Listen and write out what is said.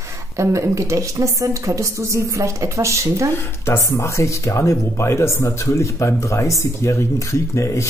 im Gedächtnis sind. Könntest du sie vielleicht etwas schildern? Das mache ich gerne, wobei das natürlich beim Dreißigjährigen Krieg eine